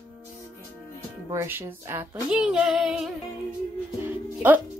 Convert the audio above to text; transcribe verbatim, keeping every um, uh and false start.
Brushes out the yin yang. Up.